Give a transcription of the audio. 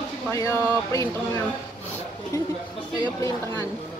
Kaya plintengan. Kaya plintengan.